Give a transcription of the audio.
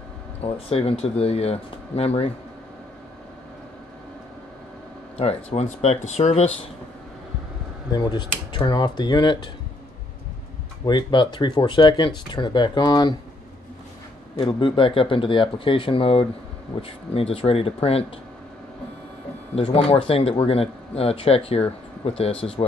Well, it's saving to the memory. Alright, so once it's back to service, then we'll just turn off the unit, wait about 3-4 seconds, turn it back on. It'll boot back up into the application mode, which means it's ready to print. There's one more thing that we're going to check here with this as well.